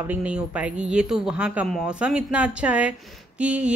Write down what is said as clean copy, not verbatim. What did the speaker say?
नहीं हो पाएगी। ये तो वहाँ का मौसम इतना अच्छा है कि।